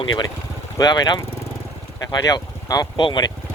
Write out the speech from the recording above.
ນີ້ບັດນີ້ ເພື່ອໄປນຳ ຄ່ອຍໆລ້ຽວ ເອົາ ໂຄ້ງບັດນີ້.